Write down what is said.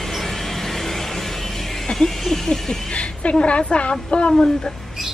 Sing merasa apa mun.